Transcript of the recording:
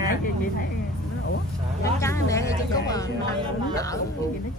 Trắng trắng để trứng cút à, nở.